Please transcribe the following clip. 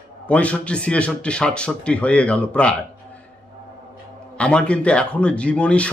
65, 66, 67 হয়ে গেল প্রায়, আমার কিন্তু এখনো জীবনী।